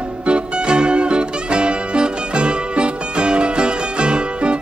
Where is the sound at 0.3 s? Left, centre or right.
Right.